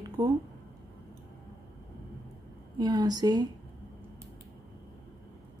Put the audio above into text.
को यहाँ से।